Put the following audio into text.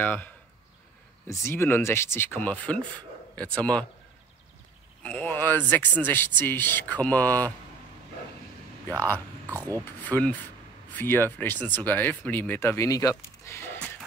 67,5. Jetzt haben wir 66, ja, grob 5, 4, vielleicht sind es sogar 11 Millimeter weniger.